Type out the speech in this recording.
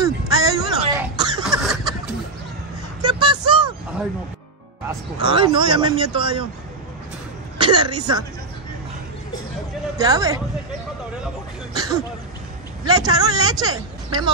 Ahí hay uno. ¿Qué pasó? Ay, no. Asco. Ay, no, ya me miedo toda yo. De risa. Ya ve. Le echaron leche. Me